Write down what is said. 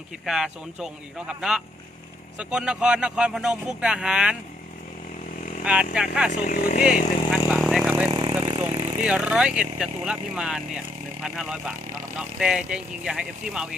คิดค่าโซนส่งอีกเนาะครับเนาะ สกลนครนครพนมมุกดาหาร อาจจะค่าส่งอยู่ที่ 1,000 บาทได้ครับผมเคยไปส่งอยู่ที่101จตุรพิมานเนี่ย1,500 บาทเนาะครับเนาะแต่ใจจริงๆอยากให้ FC มาเอาเอง